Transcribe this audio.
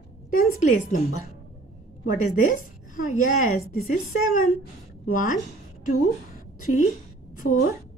Tens place number. What is this? Yes, this is 7. 1, 2, 3, 4,